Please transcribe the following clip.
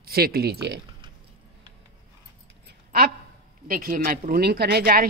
सेक लीजिए। अब देखिए मैं प्रूनिंग करने जा रही।